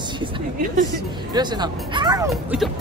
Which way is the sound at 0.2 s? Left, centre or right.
Right.